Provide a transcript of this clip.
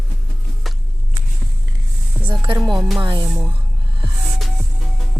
За кермом маємо.